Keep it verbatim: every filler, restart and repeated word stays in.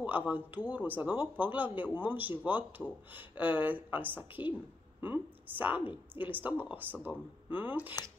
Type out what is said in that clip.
Avanturu, za novo poglavlje u mom životu. E, ali sa kim? Hm? Sami ili s tom osobom? Hm?